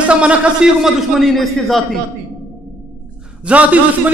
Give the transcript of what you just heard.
منا کسی گوما دشمنی نیستی، ذاتی دشمنی۔